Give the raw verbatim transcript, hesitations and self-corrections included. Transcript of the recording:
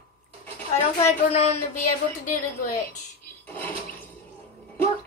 I don't think we're going to be able to do the glitch. What?